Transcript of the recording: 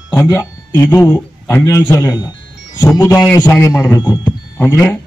ಅಂದ್ರೆ ಇದು ಅನ್ಯಾಯ ಶಾಲೆ ಅಲ್ಲ, ಸಮುದಾಯ ಶಾಲೆ ಮಾಡಬೇಕು ಅಂತ. ಅಂದ್ರೆ.